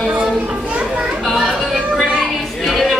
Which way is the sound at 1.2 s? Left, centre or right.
Centre.